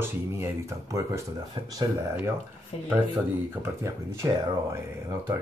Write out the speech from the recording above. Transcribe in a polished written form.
Simi, edito pure questo da Sellerio, prezzo di copertina 15 euro, è un autore.